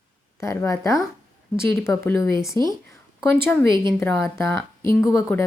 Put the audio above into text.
తర్వాత జీడిపప్పులు వేసి కొంచెం వేగిన తర్వాత ఇంగువ కూడా.